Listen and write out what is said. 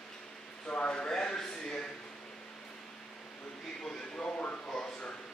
So I'd rather see it with people that will work closer.